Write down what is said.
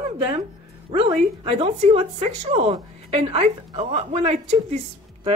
Of them, really, I don't see what's sexual. And when I took this